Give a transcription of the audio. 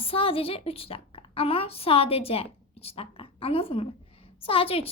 Sadece 3 dakika. Ama sadece 3 dakika. Anladın mı? Sadece 3.